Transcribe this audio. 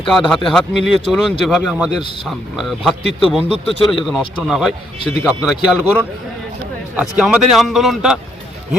কাঁধ হাতে হাত মিলিয়ে চলুন, যেভাবে আমাদের ভ্রাতৃত্ব বন্ধুত্ব ছিল যাতে নষ্ট না হয় সেদিকে আপনারা খেয়াল করুন। আজকে আমাদের এই আন্দোলনটা।